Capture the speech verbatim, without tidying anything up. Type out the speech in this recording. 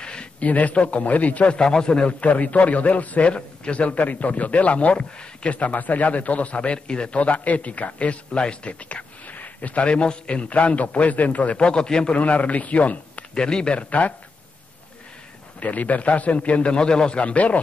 Y en esto, como he dicho, estamos en el territorio del ser, que es el territorio del amor, que está más allá de todo saber y de toda ética, es la estética. Estaremos entrando, pues, dentro de poco tiempo en una religión de libertad. De libertad se entiende no de los gamberros,